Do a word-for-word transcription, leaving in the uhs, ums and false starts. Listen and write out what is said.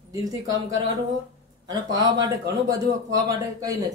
દિલથી કામ કરવાનું હોય અને પાવા માટે ઘણું બધું, ખોવા માટે કંઈ નથી.